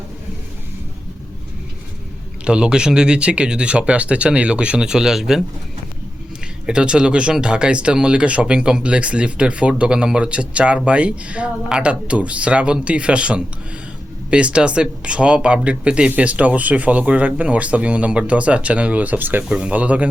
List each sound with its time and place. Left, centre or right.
2.4 s speech: centre
6.7 s speech: centre; by 19.5 s right
19.5 s speech: right